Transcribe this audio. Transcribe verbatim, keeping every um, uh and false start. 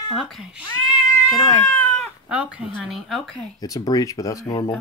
Okay, shh. Get away. Okay, honey. Okay. It's a breech, but that's normal.